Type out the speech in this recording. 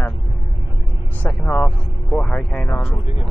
Second half, brought Harry Kane on.